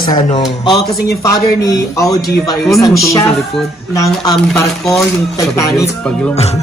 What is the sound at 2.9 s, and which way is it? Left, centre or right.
Speech, centre.